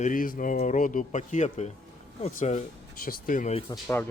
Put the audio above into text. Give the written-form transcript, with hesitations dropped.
Різного роду пакети. Ну, це частина, їх насправді.